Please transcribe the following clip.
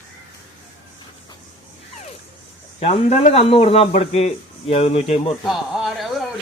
ചന്തല് കന്ന് കൊടുന്ന ഇവിടേക്ക് 750 ഉറുപ്പ്യ.